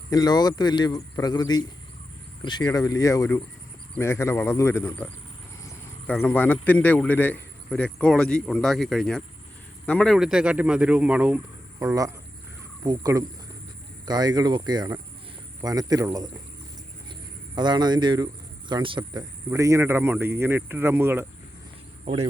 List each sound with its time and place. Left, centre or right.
0.1 s speech: centre
17.5 s speech: centre